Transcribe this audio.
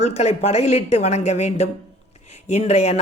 பொருட்களை படையலிட்டு வணங்க வேண்டும். இன்றைய